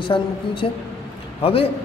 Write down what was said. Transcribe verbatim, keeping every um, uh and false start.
નિશાન મૂક્યું છે. હવે.